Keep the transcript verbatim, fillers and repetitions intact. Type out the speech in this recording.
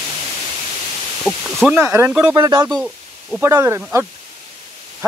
सुन ना, रेनकोट को पहले डाल तू, ऊपर डाल। और।